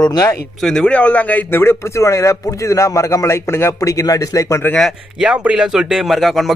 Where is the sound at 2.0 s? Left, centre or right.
Left.